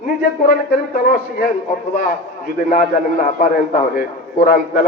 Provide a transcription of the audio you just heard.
নিজে কোরআন কারীম তেলাওয়াত শিখেন, অথবা যদি না জানেন না পারেন তাহলে কোরআন।